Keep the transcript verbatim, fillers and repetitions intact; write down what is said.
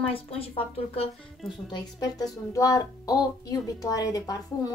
Mai spun și faptul că nu sunt o expertă, sunt doar o iubitoare de parfumuri.